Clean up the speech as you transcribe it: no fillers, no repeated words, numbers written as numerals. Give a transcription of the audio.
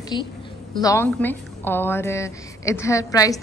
की लॉन्ग में, और इधर प्राइस।